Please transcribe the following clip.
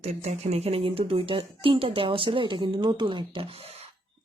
দেখেন এখানে কিন্তু দুইটা তিনটা দেওয়া ছিল, এটা কিন্তু নতুন একটা।